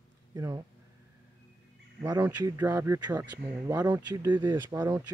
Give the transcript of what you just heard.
You know, why don't you drive your trucks more? Why don't you do this? Why don't